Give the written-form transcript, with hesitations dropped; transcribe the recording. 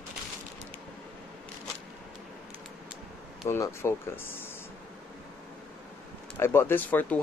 Will not focus. I bought this for